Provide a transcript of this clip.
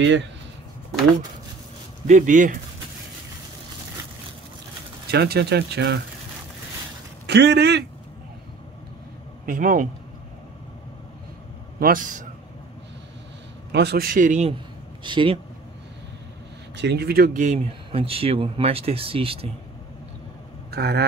O bebê. Tchan, tchan, tchan, tchan. Querer. Meu irmão. Nossa. Nossa, o cheirinho. Cheirinho. Cheirinho de videogame antigo. Master System. Caraca.